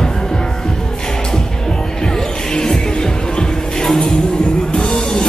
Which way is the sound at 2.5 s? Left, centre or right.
Left.